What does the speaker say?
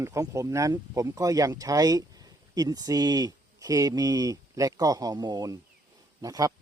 ของผมนั้นผมก็ยังใช้ อินทรีย์เคมีและก็ฮอร์โมน นะครับ